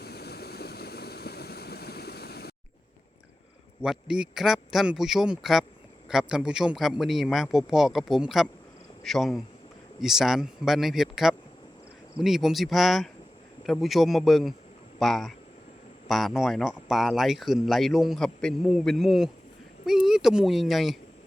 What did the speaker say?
หวัดดีครับท่านผู้ชมครับครับท่านผู้ชมครับมื้อนี้มาพบพ้อกับผมครับ ช่อง อีสานบ้านในเพชรครับ มื้อนี้ผมสิพา ท่านผู้ชมมาเบิงปลา ปลาน้อยเนาะปลาไหลขึ้นไหลลงครับ เป็นหมู่เป็นหมู่ มีแตะหมู่ใหญ่ๆ